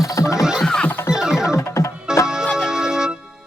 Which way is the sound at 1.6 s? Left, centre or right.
Left.